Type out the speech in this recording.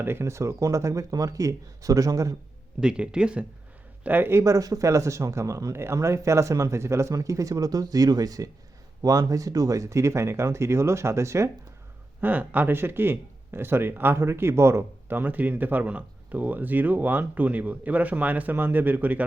এখানে কোনটা থাকবে তোমার কি ছোটো সংখ্যার দিকে, ঠিক আছে। তাই এইবার আসলে ফ্যালাসের সংখ্যা মান, আমরা এই ফ্যালাসের মান পাইছি, ফ্যালাসের মান কী পাইছি বলতো? 0 পাইছি, 1 পাইছি, 2 পাইছি, 3 পাই না, কারণ 3 হলো 27-এর, হ্যাঁ 28-এর কি সরি 18-এর কি বড়, তো আমরা 3 নিতে পারবো না, তো 0 1 2 নিব। এবার আসলে মাইনাসের মান দিয়ে বের করি, কারণ